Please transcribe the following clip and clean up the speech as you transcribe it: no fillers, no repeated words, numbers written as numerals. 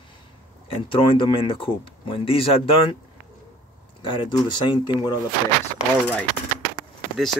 And throwing them in the coop. When these are done, gotta do the same thing with other pairs. All right, this